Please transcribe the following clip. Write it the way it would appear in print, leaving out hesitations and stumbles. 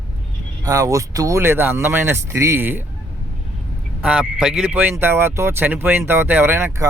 వస్తువు లేదా అందమైన స్త్రీ పగిలిపోయిన తర్వాత, చనిపోయిన తర్వాత ఎవరైనా.